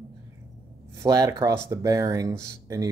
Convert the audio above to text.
Flat across the bearings, and you